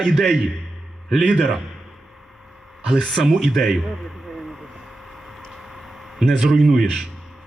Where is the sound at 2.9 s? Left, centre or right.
Centre.